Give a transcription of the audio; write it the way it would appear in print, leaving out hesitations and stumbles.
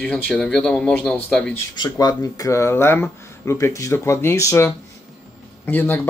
57. Wiadomo, można ustawić przekładnik LEM lub jakiś dokładniejszy. Jednak